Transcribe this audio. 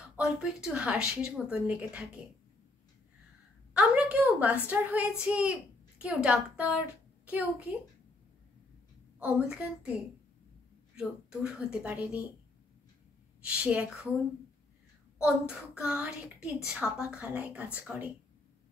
অল্প একটু হাসির মতন লেগে থাকে। আমরা কেউ মাস্টার হয়েছি, কেউ ডাক্তার, কেউ কি। অমলকান্তি রোদ্দুর হতে পারেনি। সে এখন অন্ধকার একটি ছাপাখানায় কাজ করে।